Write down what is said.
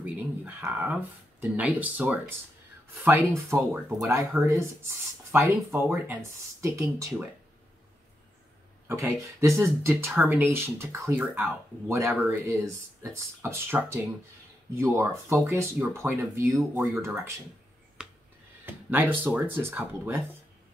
Reading, you have the Knight of Swords, fighting forward. But what I heard is fighting forward and sticking to it. Okay, this is determination to clear out whatever it is that's obstructing your focus, your point of view, or your direction. Knight of Swords is coupled with